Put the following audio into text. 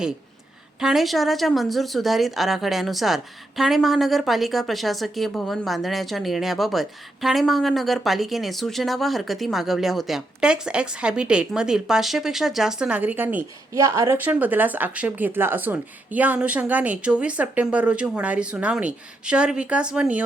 ठाणे शहराच्या मंजूर सुधारित आराखड्यानुसार ठाणे महानगरपालिका प्रशासकीय भवन बांधण्याच्या निर्णयाबाबत ठाणे महानगरपालिकेने सूचना व हरकती मागवल्या होत्या. टॅक्स एक्स हॅबिटेटमधील 500पेक्षा जास्त नागरिकांनी या आरक्षण बदलास आक्षेप घेतला असून या अनुषंगाने 24 सप्टेंबर रोजी होणारी सुनावणी शहर विकास व नियोजन.